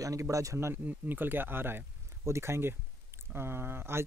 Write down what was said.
यानी कि बड़ा झरना निकल के आ रहा है, वो दिखाएंगे। आज।